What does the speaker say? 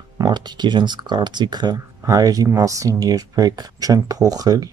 Մարդիկ իրենց կարծիքը հայերի մասին երբեք չեն փոխել։